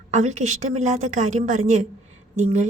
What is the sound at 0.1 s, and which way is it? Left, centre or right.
A woman's voice, right.